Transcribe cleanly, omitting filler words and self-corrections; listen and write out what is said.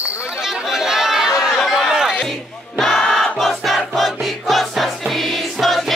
Να πως τ' αρχοντικό σας Χριστός.